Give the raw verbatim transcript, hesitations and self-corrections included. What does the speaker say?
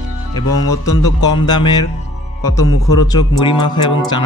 এবং অত্যন্ত কম দামের কত মুখরোচক মুড়ি মাখা এবং চানা।